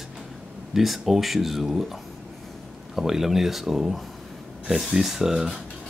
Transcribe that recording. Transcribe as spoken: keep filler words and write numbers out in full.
This old Shih Tzu, about eleven years old, has this uh,